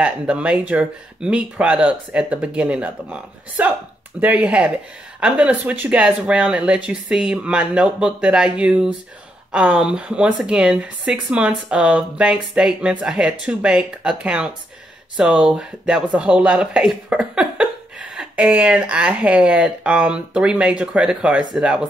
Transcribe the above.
Gotten the major meat products at the beginning of the month. So there you have it. I'm going to switch you guys around and let you see my notebook that I used. Once again, 6 months of bank statements. I had 2 bank accounts, so that was a whole lot of paper. And I had 3 major credit cards that I was